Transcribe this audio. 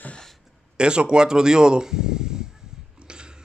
Esos cuatro diodos.